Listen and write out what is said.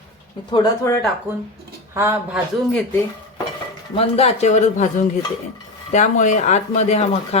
मी थोडा थोडा टाकून हा भाजून घेते, मंद आचेवरच भाजून घेते, त्यामुळे आतमध्ये हा मखाना.